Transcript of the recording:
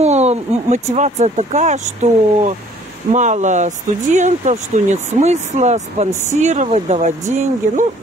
Мотивация такая, что мало студентов, что нет смысла спонсировать, давать деньги. Ну,